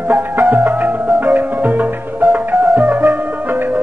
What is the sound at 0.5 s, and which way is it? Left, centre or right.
Music, right.